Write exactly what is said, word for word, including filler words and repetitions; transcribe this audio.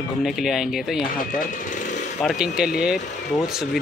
घूमने के लिए आएंगे तो यहाँ पर पार्किंग के लिए बहुत सुविधा।